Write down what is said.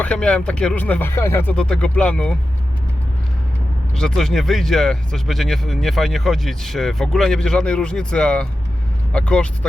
Trochę miałem takie różne wahania co do tego planu, że coś nie wyjdzie, coś będzie niefajnie chodzić, w ogóle nie będzie żadnej różnicy, a koszt.